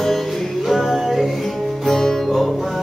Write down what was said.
ไหล ออกมา